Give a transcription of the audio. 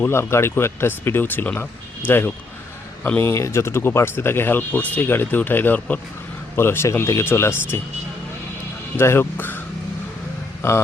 আর গাড়ি খুব একটা স্পিডেও ছিল না। যাই হোক, আমি যতটুকু পারছি তাকে হেল্প করছি। গাড়িতে উঠাই দেওয়ার পরে সেখান থেকে চলে আসছি। যাই হোক।